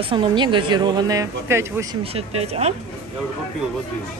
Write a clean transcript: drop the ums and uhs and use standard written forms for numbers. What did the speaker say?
В основном не газированные. 5,85, а? Я уже попил воды.